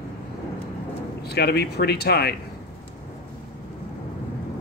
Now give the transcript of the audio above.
It's got to be pretty tight.